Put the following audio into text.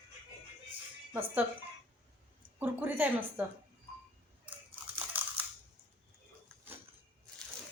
मस्त कुरकुरीत आहे मस्त.